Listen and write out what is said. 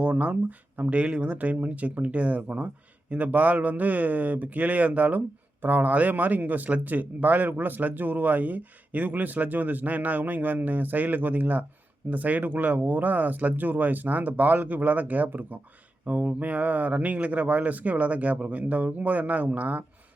ஒவ்வொரு நாளும் நம்ம டெய்லி வந்து ட்ரெயின் பண்ணி செக் பண்ணிகிட்டே தான் இருக்கணும். இந்த பால் வந்து இப்போ கீழே இருந்தாலும் ப்ராப்ளம். அதே மாதிரி இங்கே ஸ்லட்ஜு பாய்லருக்குள்ளே ஸ்லட்ஜு உருவாகி இதுக்குள்ளேயும் ஸ்லட்ஜு வந்துச்சுன்னா என்ன ஆகும்னா, இங்கே இந்த சைடில் பார்த்தீங்களா, இந்த சைடுக்குள்ளே பூரா ஸ்லட்ஜு உருவாகிடுச்சுன்னா இந்த பாலுக்கு இவ்வளோ தான் கேப் இருக்கும். உண்மையாக ரன்னிங்கில் இருக்கிற பாய்லர்ஸ்க்கு இவ்வளோ தான் கேப் இருக்கும். இந்த இருக்கும்போது என்ன ஆகும்னா,